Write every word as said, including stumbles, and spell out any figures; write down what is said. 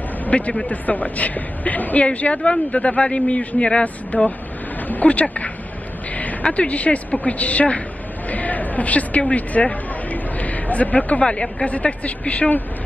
Będziemy testować. Ja już jadłam, dodawali mi już nieraz do kurczaka. A tu dzisiaj spokój, cisza, bo wszystkie ulice zablokowali, a w gazetach coś piszą.